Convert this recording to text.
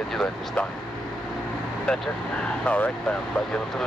You this time. Center. All right, back to the